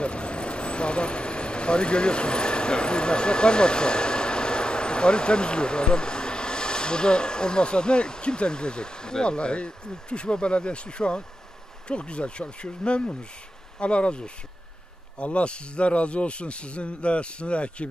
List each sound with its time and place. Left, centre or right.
0.0 s vehicle: left
8.4 s speech: left